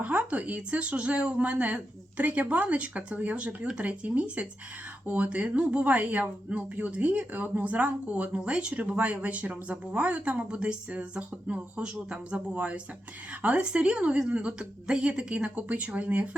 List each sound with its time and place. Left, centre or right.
0.0 s speech: right